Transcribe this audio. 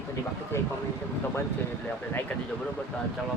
બધી બાકી છે, કોમેન્ટ તો બંધ છે, એટલે આપણે લાઈક કરી દેજો, બરોબર? તો ચાલો.